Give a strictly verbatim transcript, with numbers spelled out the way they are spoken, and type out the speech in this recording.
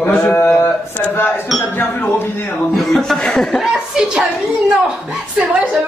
Euh, ça te va? Est-ce que t'as bien vu le robinet avant de dire oui? Merci Camille, non. C'est vrai, j'avais